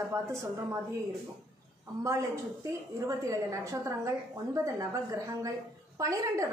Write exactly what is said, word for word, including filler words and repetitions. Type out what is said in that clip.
பார்த்து சொல்ற மாதிரியே இருக்கும். அம்பாளை சுத்தி இருபத்தி ஏழு நட்சத்திரங்கள், ஒன்பது நவ கிரகங்கள், பனிரெண்டு.